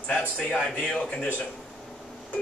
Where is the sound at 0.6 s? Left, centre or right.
Centre.